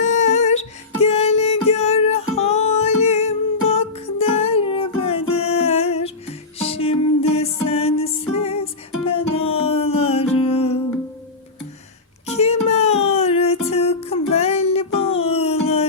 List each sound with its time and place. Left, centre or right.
0.0 s music: left
12.2 s a sound: centre
12.6 s music: centre